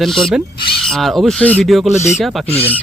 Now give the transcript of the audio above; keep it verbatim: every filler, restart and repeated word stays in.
করবেন। আর অবশ্যই ভিডিও কলে দেখে পাখি নেবেন।